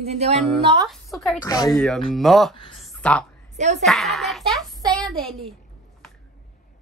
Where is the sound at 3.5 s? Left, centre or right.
Centre.